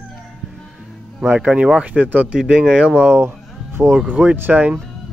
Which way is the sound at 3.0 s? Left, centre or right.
Right.